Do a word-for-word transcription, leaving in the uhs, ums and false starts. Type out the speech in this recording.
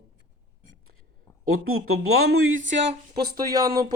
Отут обламується постійно.